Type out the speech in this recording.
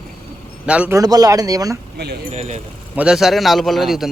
రెండు పళ్ళు ఆడింది ఏమన్నా? లేదు. మొదటిసారిగా నాలుగు పళ్ళు దిగుతుంది.